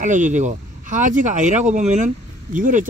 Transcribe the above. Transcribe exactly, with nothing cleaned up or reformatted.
잘라줘야 되고, 하지가 아니라고 보면은 이거를.